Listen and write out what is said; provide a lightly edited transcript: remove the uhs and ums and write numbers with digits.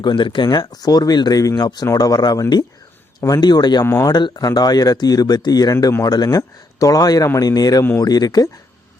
வந்திருக்குங்க. 4 wheel driving ஆப்ஷனோட வர்ற வண்டி. வண்டியுடைய மாடல் 2022 மாடலுங்க. 900 மணி நேரம் ஓடி இருக்குது.